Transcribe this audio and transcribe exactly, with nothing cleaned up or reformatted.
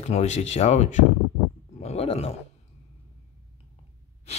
Tecnologia de áudio? Agora não.